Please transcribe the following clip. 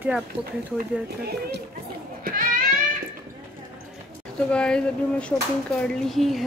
आपको फिर थोड़ी देर तक। तो गाइस अभी हमने शॉपिंग कर ली ही है।